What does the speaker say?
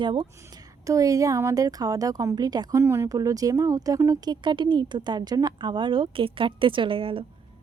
যাব। তো এই যে আমাদের খাওয়া দাওয়া কমপ্লিট, এখন মনে পড়লো যে মা ও তো এখনও কেক কাটেনি, তো তার জন্য আবারও কেক কাটতে চলে গেল।